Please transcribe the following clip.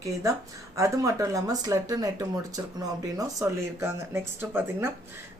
தான். அது மட்டும் இல்லாமல் ஸ்லெட்டு நெட்டு முடிச்சிருக்கணும் அப்படின்னும் சொல்லியிருக்காங்க. நெக்ஸ்ட்டு பார்த்தீங்கன்னா,